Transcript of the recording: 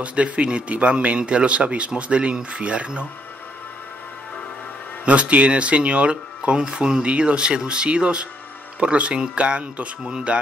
Definitivamente a los abismos del infierno. Nos tiene, Señor, confundidos, seducidos por los encantos mundanos.